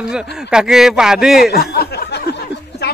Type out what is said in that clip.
Kaki padi.